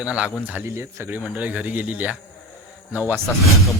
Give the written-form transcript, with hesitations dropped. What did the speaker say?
लागून झालेली आहेत, सगळी मंडळी घरी गेलेली आहे. 9 वाजता सगळं.